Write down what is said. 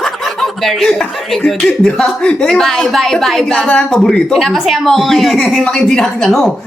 Very good, very good, very good. Di ba? Yan yung Iba, iba, iba, iba. Yung ginagawa natin paborito. Pinapasaya mo ako ngayon. Yung mga hindi natin ano.